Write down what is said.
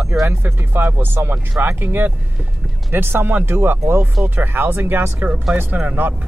Your N55, was someone tracking it? Did someone do an oil filter housing gasket replacement and not